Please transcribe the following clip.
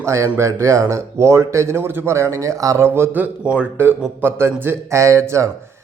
Ion battery ആണ്. വോൾട്ടേജിനെ കുറിച്ച് പറയുകയാണെങ്കിൽ 60 വോൾട്ട് 35 Ah ആണ്.